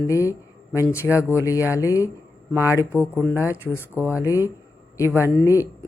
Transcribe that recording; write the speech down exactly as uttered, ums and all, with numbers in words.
మంచిగా గోలియాలి, మాడిపోకుండా చూసుకోవాలి. ఇవన్నీ.